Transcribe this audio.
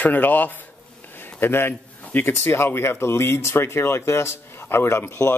Turn it off, and then you can see how we have the leads right here like this. I would unplug.